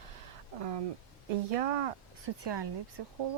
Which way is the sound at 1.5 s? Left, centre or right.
Right.